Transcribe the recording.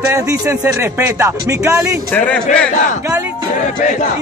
Ustedes dicen se respeta. Mi Cali se respeta. Cali se respeta.